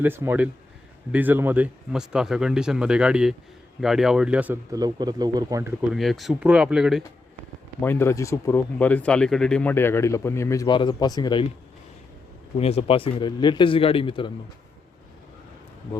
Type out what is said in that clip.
LS model, डिझेलमध्ये, मस्त अशा कंडिशनमध्ये गाडी आहे. गाडी आवडली असेल तर लवकरात लवकर कॉन्टॅक्ट करून या. एक सुप्रो आहे आपल्याकडे, महिंद्राची सुप्रो. बरेच अलीकडे डिमांड आहे या गाडीला पण. MH 12चं पासिंग राहील, पुण्याचं पासिंग राहील. लेटेस्ट गाडी मित्रांनो.